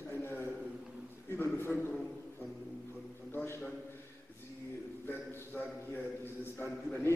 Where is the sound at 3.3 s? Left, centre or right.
Left.